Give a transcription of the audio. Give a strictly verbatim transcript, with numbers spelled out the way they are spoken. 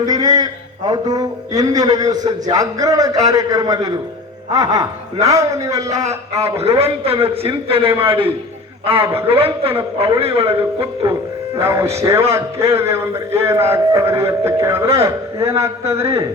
ಬಂದಿರಿ. ಹೌದು. ಇಂದಿನ ದಿವಸ ಜಾಗರಣ ಕಾರ್ಯಕ್ರಮದಿದು. ಹಾ ಹಾ. ನಾವು ನೀವೆಲ್ಲ ಆ ಭಗವಂತನ ಚಿಂತನೆ ಮಾಡಿ, ಆ ಭಗವಂತನ ಪೌಳಿ ಒಳಗೆ ಕೂತು ನಾವು ಸೇವಾ ಕೇಳಿದೆವು ಅಂದ್ರೆ ಏನಾಗ್ತದ್ರಿ ಅಂತ ಕೇಳಿದ್ರೆ, ಏನಾಗ್ತದ್ರಿ?